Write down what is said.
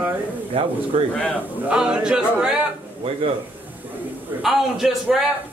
That was crazy. I don't just rap. Wake up. I don't just rap.